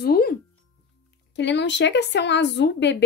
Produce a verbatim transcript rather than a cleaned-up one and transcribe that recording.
Azul, que ele não chega a ser um azul bebê.